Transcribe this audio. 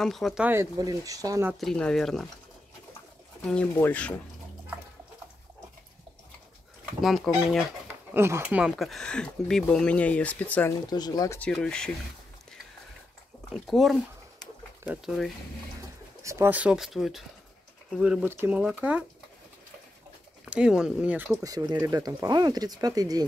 Нам хватает, блин, часа на 3, наверное. Не больше. Мамка у меня, мамка, Биба у меня есть специальный тоже лактирующий корм, который способствует выработке молока. И он у меня сколько сегодня, ребятам, по-моему, 35-й день.